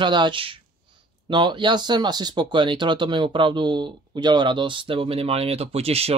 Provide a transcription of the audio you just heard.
Pořadač. No, já jsem asi spokojený, tohle to mi opravdu udělalo radost, nebo minimálně mě to potěšilo.